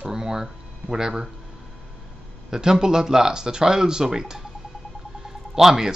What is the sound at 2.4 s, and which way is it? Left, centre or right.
Speech, right.